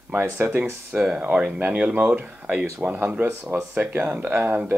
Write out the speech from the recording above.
My settings are in manual mode. I use 1/100th of a second and